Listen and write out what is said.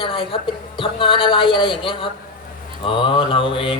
อะไรครับ เป็นทำงานอะไรอะไรอย่างเงี้ยครับ อ๋อเราเอง